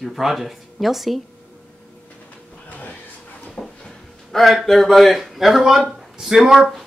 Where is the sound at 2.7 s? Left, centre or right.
Left.